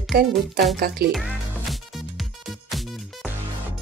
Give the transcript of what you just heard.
Tekan butang calculate.